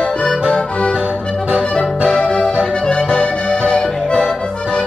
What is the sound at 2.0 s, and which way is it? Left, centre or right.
Music, left.